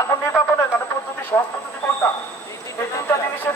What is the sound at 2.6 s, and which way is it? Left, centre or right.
Speech, left.